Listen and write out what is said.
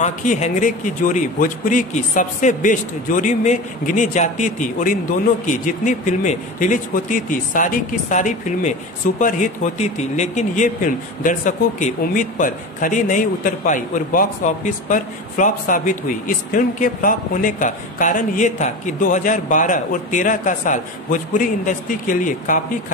पाखी हेगड़े की जोड़ी भोजपुरी की सबसे बेस्ट जोड़ी में गिनी जाती थी और इन दोनों की जितनी फिल्में रिलीज होती थी सारी की सारी फिल्में सुपरहिट होती थी, लेकिन ये फिल्म दर्शकों की उम्मीद पर खरी नहीं उतर पाई और बॉक्स ऑफिस पर फ्लॉप साबित हुई। इस फिल्म के फ्लॉप होने का कारण ये था कि 2012 और 13 का साल भोजपुरी इंडस्ट्री के लिए काफी।